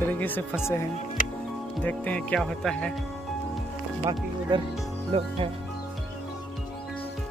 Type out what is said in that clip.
तरीके से फंसे हैं, देखते हैं क्या होता है। बाकी उधर लोग हैं।